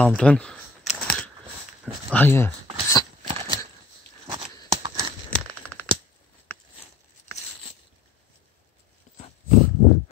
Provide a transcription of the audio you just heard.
Tamten. A je.